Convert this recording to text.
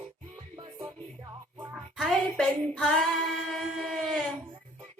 ไผเป็นไผ